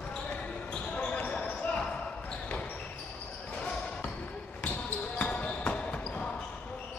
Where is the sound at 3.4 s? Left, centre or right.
Centre.